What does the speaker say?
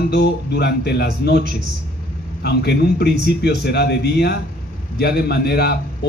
Durante las noches, aunque en un principio será de día, ya de manera.